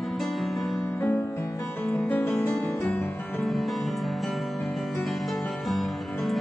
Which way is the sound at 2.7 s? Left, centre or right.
Left.